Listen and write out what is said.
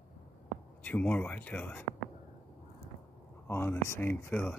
Two more whitetails. All in the same field.